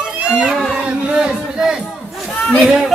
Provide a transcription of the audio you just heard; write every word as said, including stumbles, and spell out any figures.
Ihe, ihe. Ihe.